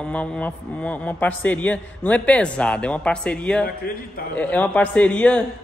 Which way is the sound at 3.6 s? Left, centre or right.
Left.